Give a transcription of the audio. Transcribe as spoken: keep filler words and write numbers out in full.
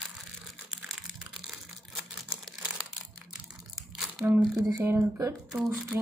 நம்மளுக்கு இது செய்கிறதுக்கு டூ ஸ்ட்ரிங்.